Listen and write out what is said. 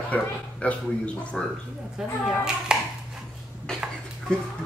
Pepper. That's what we're using first. You gonna cut me off?